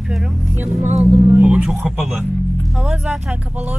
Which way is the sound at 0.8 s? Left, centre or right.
Right.